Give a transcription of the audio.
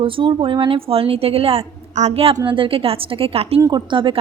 প্রচুর পরিমাণে ফল নিতে গেলে আগে আপনাদেরকে গাছটাকে কাটিং করতে হবে।